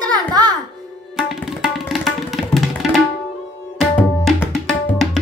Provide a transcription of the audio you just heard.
Da.